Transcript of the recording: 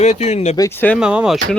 Deve tüyünü de pek sevmem ama şunu.